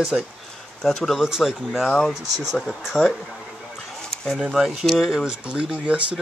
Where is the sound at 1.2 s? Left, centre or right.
Centre.